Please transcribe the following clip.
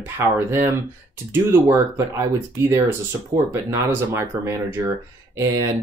Empower them to do the work, but I would be there as a support, but not as a micromanager. And